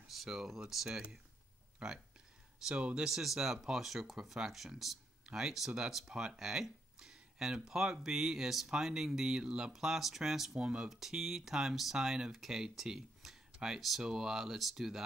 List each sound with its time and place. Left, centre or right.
0.1 s speech: centre
0.8 s speech: centre